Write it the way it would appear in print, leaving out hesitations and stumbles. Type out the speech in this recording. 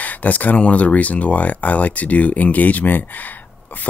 That's kind of one of the reasons why I like to do engagement.